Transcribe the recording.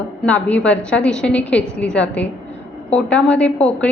नाभी वरच्या दिशेने खेचली जाते. पोटामध्ये पोकळी.